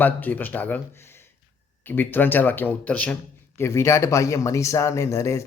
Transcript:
બાદ જોઈએ પ્રશ્ન આગળ કે ત્રણ ચાર વાક્યમાં ઉત્તર છે કે વિરાટભાઈએ મનીષા અને નરેશ.